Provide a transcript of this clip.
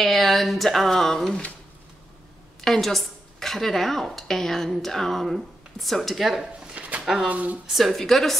And just cut it out and sew it together. So if you go to